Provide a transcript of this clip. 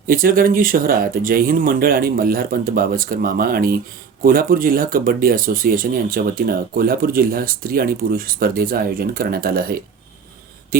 इचलकरंजी शहरात जयहिंद मंडळ आणि मल्हारपंत बावस्कर मामा आणि कोल्हापूर जिल्हा कबड्डी असोसिएशन यांच्या वतीनं कोल्हापूर जिल्हा स्त्री आणि पुरुष स्पर्धेचं आयोजन करण्यात आलं आहे.